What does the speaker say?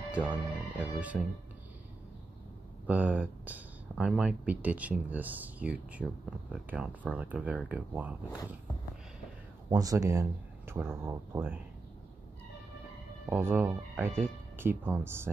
Done and everything. But I might be ditching this YouTube account for like a very good while because of, once again, Twitter roleplay. Although I did keep on saying.